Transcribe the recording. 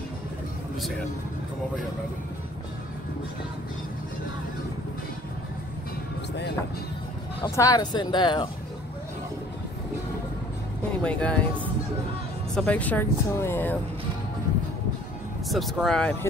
Let me see it. Come over here, baby. I'm standing. I'm tired of sitting down. Anyway, guys, so make sure you tune in, subscribe, hit